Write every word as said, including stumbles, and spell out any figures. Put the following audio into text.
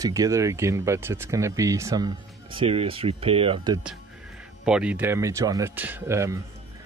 Together again, but it's gonna be some serious repair. I did body damage on it. Um,